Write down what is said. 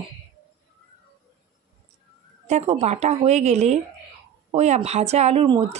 দেখো বাটা হয়ে গেলে ওই ভাজা আলুর মধ্যে।